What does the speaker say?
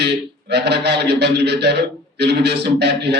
రకరకాల ఇబ్బందులు పెట్టారు. తెలుగుదేశం పార్టీ.